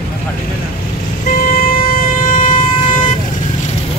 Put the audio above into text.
(no speech)